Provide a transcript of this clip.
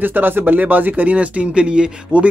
जिस तरह से बल्लेबाजी करी ना इस टीम के लिए, वो भी।